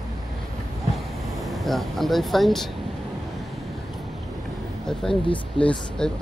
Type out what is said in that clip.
Yeah, and I find this place,